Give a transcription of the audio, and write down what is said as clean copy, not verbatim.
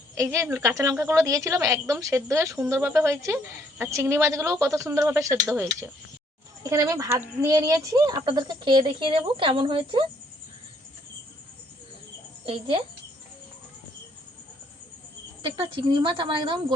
এই যে কাঁচা লঙ্কাগুলো দিয়েছিলাম একদম সেদ্ধ হয়ে সুন্দরভাবে হয়েছে, আর চিংড়ি মাছগুলোও কত সুন্দরভাবে সেদ্ধ হয়েছে। এখানে আমি ভাত নিয়ে নিয়েছি, আপনাদেরকে খেয়ে দেখিয়ে দেবো কেমন হয়েছে। এই যে একটা চিংড়ি মাছ আমার একদম।